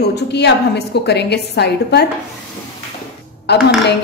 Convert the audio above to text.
हो चुकी है। अब हम इसको करेंगे साइड पर। अब हम लेंगे।